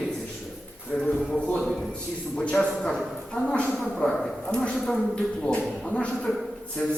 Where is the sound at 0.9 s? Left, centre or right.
Centre.